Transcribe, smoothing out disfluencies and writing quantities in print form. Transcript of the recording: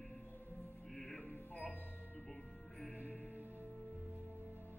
The impossible dream.